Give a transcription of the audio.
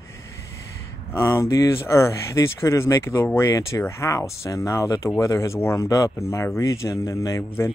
These critters make their way into your house, and now that the weather has warmed up in my region, and they